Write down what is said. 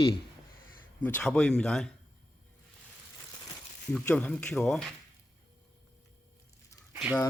뭐 잡어입니다. 6.3kg. 그 다음.